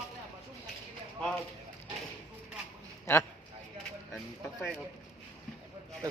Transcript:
ครับ ฮะ อันปลั๊กไฟครับ